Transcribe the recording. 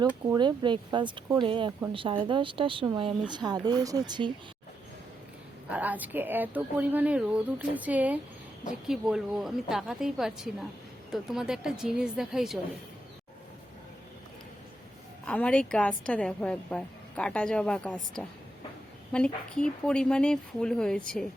করে ব্রেকফাস্ট করে এখন 10:30টার সময় আমি ছাদে এসেছি। আর আজকে এত পরিমাণে রোদ উঠেছে যে কি বলবো, আমি তাকাতেই পারছি না। তো তোমাদের একটা জিনিস দেখাই চলে। আমার এই গাছটা দেখো একবার, কাটা জবা গাছটা, মানে কি পরিমাণে ফুল হয়েছে।